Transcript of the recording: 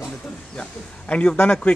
Yeah. And you've done a quick